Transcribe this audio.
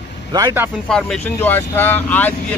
Right of information जो आज था, आज ये।